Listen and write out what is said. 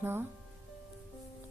No.